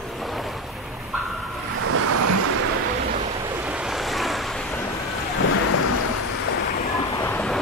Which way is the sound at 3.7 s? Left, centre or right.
Centre.